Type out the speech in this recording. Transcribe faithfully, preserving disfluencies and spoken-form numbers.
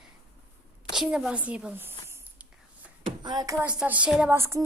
Kimle baskın yapalım? Arkadaşlar, şeyle baskın.